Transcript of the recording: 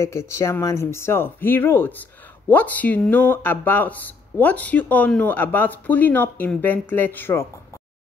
Chairman himself. He wrote, "What you all know about pulling up in Bentley truck.